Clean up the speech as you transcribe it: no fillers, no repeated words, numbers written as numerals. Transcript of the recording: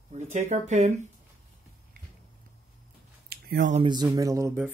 We're going to take our pin. You know, let me zoom in a little bit.